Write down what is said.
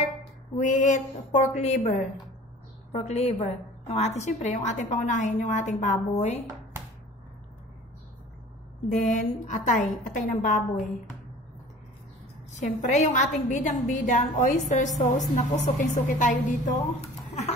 With pork liver. Pork liver. Yung ating, siyempre, yung ating pangunahin, yung ating baboy. Then, atay. Atay ng baboy. Siyempre, yung ating bidang-bidang oyster sauce. Naku, suking-suki tayo dito.